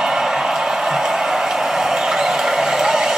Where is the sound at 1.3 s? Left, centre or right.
Centre.